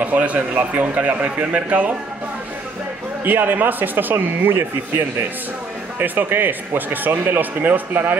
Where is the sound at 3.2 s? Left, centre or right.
Right.